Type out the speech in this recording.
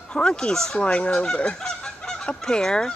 Honkies flying over. A pair.